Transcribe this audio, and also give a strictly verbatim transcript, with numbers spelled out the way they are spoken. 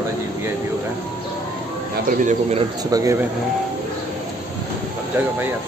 बड़ा ही V I P हो रहा है। यहाँ पर भी देखो मिरर लगे हुए हैं सब जगह भाई।